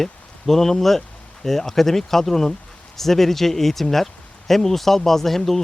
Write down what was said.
Donanımlı akademik kadronun size vereceği eğitimler hem ulusal bazda hem de